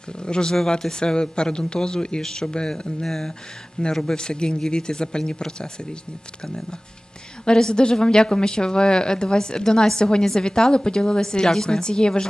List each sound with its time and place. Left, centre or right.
0.2 s a woman's voice: centre
7.4 s a woman's voice: centre